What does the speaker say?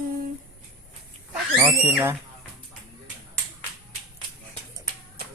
ลองชิมนะ